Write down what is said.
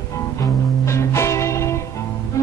(no speech)